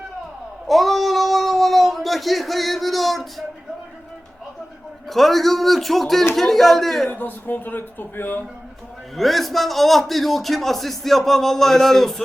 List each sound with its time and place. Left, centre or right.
0.7 s speech: centre
5.0 s a man's voice: centre
7.1 s speech: left
9.1 s a man's voice: centre